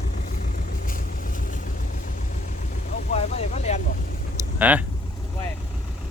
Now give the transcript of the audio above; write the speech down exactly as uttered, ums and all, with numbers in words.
เอาควายมาเห็นมาเรียนบ่ ฮะ ควาย